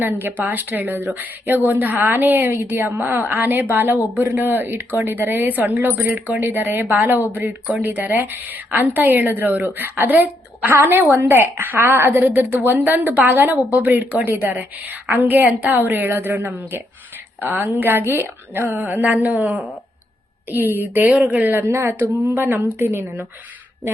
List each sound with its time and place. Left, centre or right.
0.0 s a woman's voice: right